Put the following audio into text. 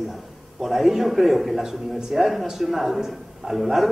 Por ahí yo creo que las universidades nacionales, a lo largo